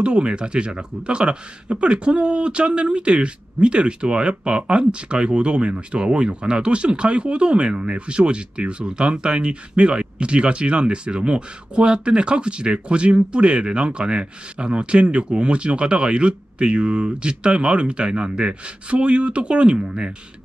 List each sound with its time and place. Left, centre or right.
0.0 s speech: right